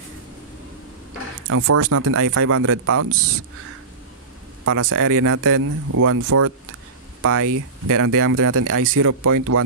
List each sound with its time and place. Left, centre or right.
1.5 s speech: right
4.6 s speech: right